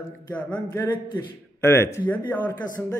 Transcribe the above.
Gelmem gerektir. Evet. Diye bir arkasında.